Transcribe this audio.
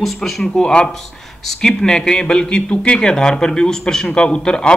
उस प्रश्न को आप स्किप न करें, बल्कि तुक्के के आधार पर भी उस प्रश्न का उत्तर।